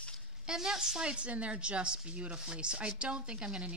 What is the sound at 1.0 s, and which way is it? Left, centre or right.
Speech, right.